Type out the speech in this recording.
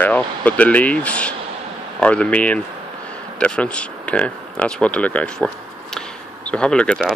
Well, but the leaves are the main difference, okay? That's what to look out for. So have a look at that.